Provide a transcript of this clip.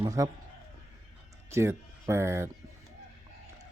นะครับ 78